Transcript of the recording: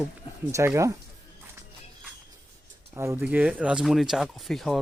জায়গা। আর ওদিকে রাজমণি চা কফি খাওয়ার।